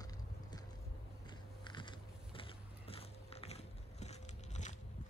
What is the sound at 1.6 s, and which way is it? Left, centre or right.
Biting, centre.